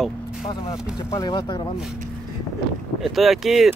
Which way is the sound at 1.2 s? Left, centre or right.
Left.